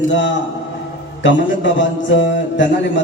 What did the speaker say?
कमलनाथ बाबांचं त्यांना.